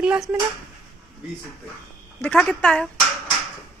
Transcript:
गिलास मिला? 20 रुपये। दिखा कितना आया।